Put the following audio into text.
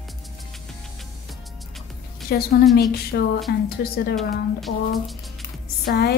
Just want to make sure and twist it around all sides.